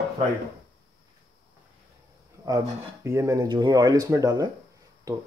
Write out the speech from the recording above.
Fried. अब ये मैंने जो ही ऑयल इसमें डाला है तो।